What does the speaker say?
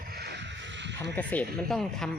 ทำเกษตรมันต้องทำ